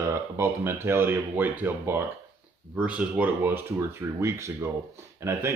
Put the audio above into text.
About the mentality of a whitetail buck versus what it was 2 or 3 weeks ago. And I think